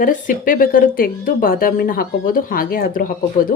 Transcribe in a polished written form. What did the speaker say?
ಸಿಪ್ಪೆ ಬೇಕಾದ್ರೂ ತೆಗೆದು ಬಾದಾಮಿನ ಹಾಕೋಬೋದು, ಹಾಗೆ ಆದರೂ ಹಾಕೋಬೋದು.